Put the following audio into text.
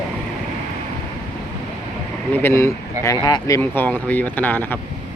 นี่เป็นแผงพระริมคลองทวีวัฒนานะครับ